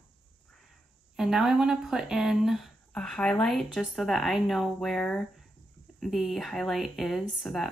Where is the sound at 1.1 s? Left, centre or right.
Centre.